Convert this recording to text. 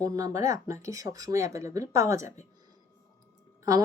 Phone নাম্বারে আপনাকে সবসময় অ্যাভেলেবেল পাওয়া যাবে। আমার।